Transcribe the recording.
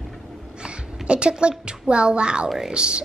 It took like 12 hours.